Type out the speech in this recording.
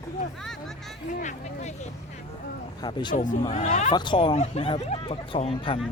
พาไปชมฟักทองนะครับ ฟักทองพัน